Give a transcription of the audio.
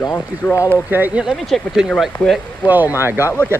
Donkeys are all okay. You know, let me check Petunia right quick. Oh my God, look at